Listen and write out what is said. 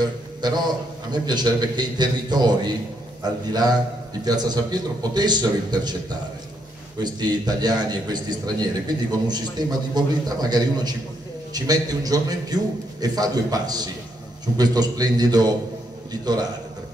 Però a me piacerebbe che i territori, al di là di Piazza San Pietro, potessero intercettare questi italiani e questi stranieri, quindi con un sistema di mobilità magari uno ci mette un giorno in più e fa due passi su questo splendido litorale.